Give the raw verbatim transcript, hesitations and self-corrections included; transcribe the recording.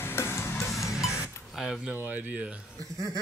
I have no idea.